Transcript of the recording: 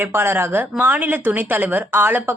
வேட்பாளராக மாநில துணைத் தலைவர் ஆலப்ப.